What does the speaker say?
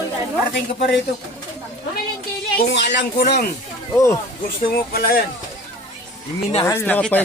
Parating ka pa rito. Kung alam ko lang, Oh. gusto mo pala yan. Minahal na kita.